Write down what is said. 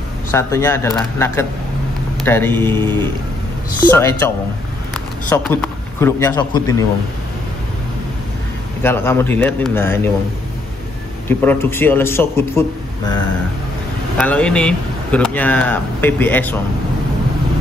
Satunya adalah nugget dari Soeco wong. So Good, grupnya So Good ini wong. Kalau kamu dilihat ini, nah ini wong, diproduksi oleh So Good Food. Nah, kalau ini grupnya PBS wong.